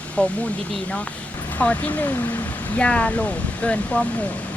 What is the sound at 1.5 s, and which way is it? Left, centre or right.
Speech, left.